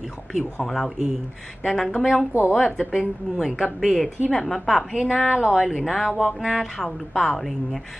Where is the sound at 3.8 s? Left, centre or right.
Centre.